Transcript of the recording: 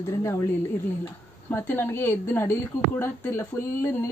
ಅವಳು ಇರಲಿಲ್ಲ. ಮತ್ತು ನನಗೆ ಎದ್ದು ನಡೀಲಿಕ್ಕೂ ಕೂಡ ಆಗ್ತಿಲ್ಲ, ಫುಲ್.